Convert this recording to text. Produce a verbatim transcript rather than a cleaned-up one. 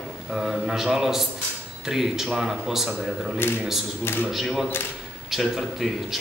Nažalost, tri člana posade Jadrolinije su izgubile život, četvrti